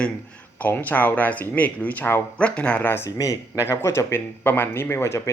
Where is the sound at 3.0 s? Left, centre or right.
Left.